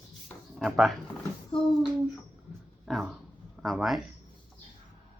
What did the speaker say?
อ่ะไป เอาไว้